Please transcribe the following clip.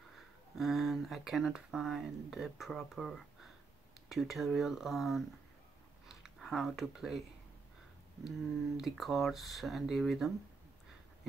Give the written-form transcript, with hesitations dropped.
And I cannot find a proper tutorial on how to play the chords and the rhythm.